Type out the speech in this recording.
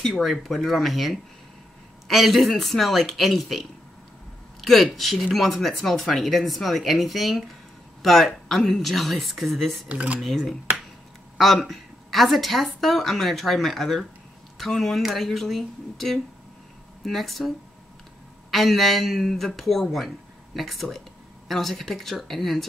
See where I put it on my hand? And it doesn't smell like anything. Good. She didn't want something that smelled funny. It doesn't smell like anything, but I'm jealous because this is amazing. As a test, though, I'm going to try my other tone one that I usually do next to it. And then the pore one next to it. And I'll take a picture and answer.